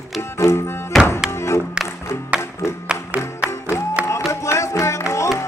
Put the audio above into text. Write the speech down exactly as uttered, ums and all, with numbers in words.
А ми плескаємо.